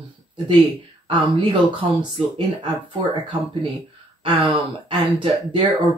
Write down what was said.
The legal counsel for a company, and there are